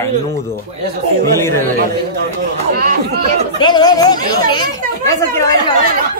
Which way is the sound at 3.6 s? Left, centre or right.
Centre.